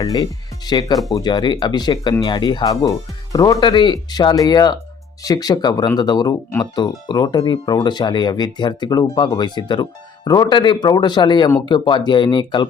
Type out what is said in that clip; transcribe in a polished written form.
ಹಳ್ಳಿ, ಶೇಖರ್ ಪೂಜಾರಿ, ಅಭಿಷೇಕ್ ಕನ್ಯಾಡಿ ಹಾಗೂ ರೋಟರಿ ಶಾಲೆಯ ಶಿಕ್ಷಕ ವೃಂದದವರು ಮತ್ತು ರೋಟರಿ ಪ್ರೌಢಶಾಲೆಯ ವಿದ್ಯಾರ್ಥಿಗಳು ಭಾಗವಹಿಸಿದ್ದರು. ರೋಟರಿ ಪ್ರೌಢಶಾಲೆಯ ಮುಖ್ಯೋಪಾಧ್ಯಾಯಿನಿ.